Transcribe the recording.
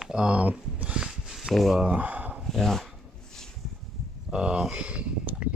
So yeah.